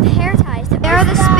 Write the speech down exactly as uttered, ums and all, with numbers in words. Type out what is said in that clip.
Hair ties. There are the